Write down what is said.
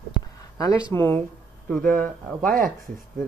Now let's move to the y-axis.